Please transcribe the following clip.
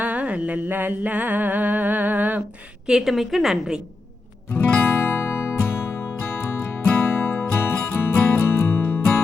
லல்லா. கேட்டமைக்கு நன்றி.